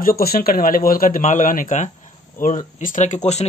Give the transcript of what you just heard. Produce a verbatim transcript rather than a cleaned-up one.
जो क्वेश्चन करने वाले वो हल्का दिमाग लगाने का, और इस तरह के क्वेश्चन।